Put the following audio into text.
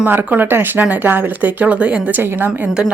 മാർക്കുള്ള ടെൻഷനാണ് രാവിലത്തേക്കുള്ളത് എന്ത് ചെയ്യണം, എന്ത്.